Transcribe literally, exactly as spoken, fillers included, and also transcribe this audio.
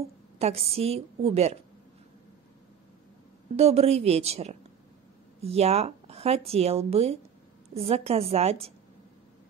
Такси Uber. Добрый вечер. Я хотел бы заказать.